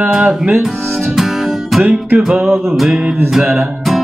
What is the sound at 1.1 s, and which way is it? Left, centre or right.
Music, centre.